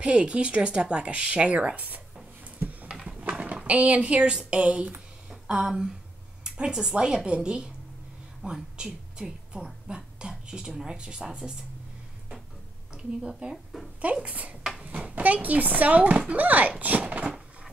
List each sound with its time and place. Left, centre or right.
0.0 s speech: right
3.2 s speech: right
5.3 s a woman's voice: centre
13.4 s speech: right
17.0 s speech: right